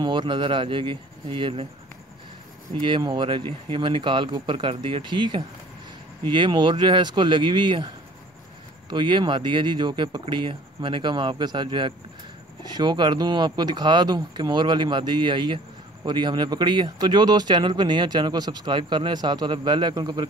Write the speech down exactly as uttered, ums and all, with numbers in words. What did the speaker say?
मोर नज़र आ जाएगी। ये लें, ये मोर है जी, ये मैं निकाल के ऊपर कर दी है, ठीक है। ये मोर जो है इसको लगी हुई है, तो ये मादी है जी जो कि पकड़ी है। मैंने कहा मैं आपके साथ जो है शो कर दूं, आपको दिखा दूं कि मोर वाली मादी ये आई है और ये हमने पकड़ी है। तो जो दोस्त चैनल पे नहीं है, चैनल को सब्सक्राइब कर लें, साथ वाले बेल आइकन के ऊपर।